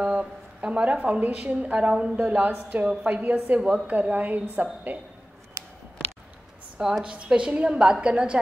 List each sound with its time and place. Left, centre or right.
0.0 s a woman's voice: centre
5.6 s a sound: right
6.8 s a woman's voice: centre